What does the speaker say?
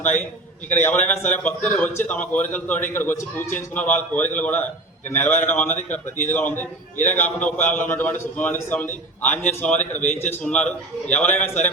ఉంటాయి. ఇక్కడ ఎవరైనా సరే భక్తులు వచ్చి తమ కోరికలతో ఇక్కడికి వచ్చి పూజ చేయించుకున్న వాళ్ళ కోరికలు కూడా ఇక్కడ నెరవేరడం అన్నది ఇక్కడ ప్రతీదిగా ఉంది. ఇదే కాకుండా ఉపాయాల్లో ఉన్నటువంటి సుబ్రహ్మణ్య స్వామి, ఆంజనేయ స్వామి ఇక్కడ వేయించేసి ఉన్నారు. ఎవరైనా సరే.